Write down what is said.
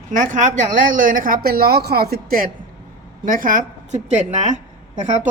นะครับ อย่างแรกเลยนะครับ เป็นล้อขอบ 17 นะครับ 17 นะครับ